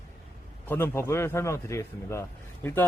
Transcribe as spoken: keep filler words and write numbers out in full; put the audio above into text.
거는 법을 설명드리겠습니다. 일단.